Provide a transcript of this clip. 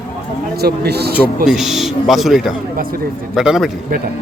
24। 24। বাছুর এটা? বাছুর এই যে। বেটা না বেটি? বেটা।